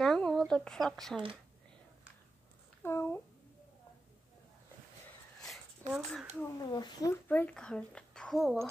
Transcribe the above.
Now all the trucks are out. Now there's only a few freight cars to pull.